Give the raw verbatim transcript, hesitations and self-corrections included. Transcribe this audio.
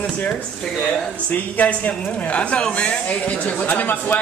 Is yours? Yeah. See, you guys can't win, man. I know, man. Hey, hey, Jay, what I knew my swag.